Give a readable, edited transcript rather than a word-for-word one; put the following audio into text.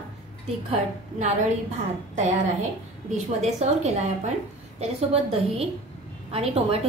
तिखट नारळी भात तयार आहे. डिशमध्ये सर्व केला आहे आपण. त्याच्यासोबत दही आणि टोमॅटो.